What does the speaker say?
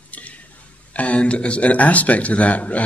And as an aspect of that,